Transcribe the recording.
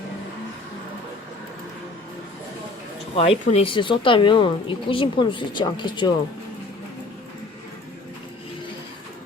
저거 아이폰 X 썼다면 이 꾸신폰을 쓰지 않겠죠.